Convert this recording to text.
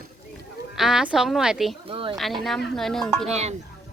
สองหน่วยติ โดย อันนี้นำหน่วยหนึ่งพี่น้อง แม่น